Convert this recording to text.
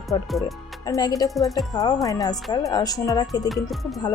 করে। আর ম্যাগিটা খুব একটা খাওয়া হয় না আজকাল, আর সোনারা খেতে কিন্তু খুব ভালো।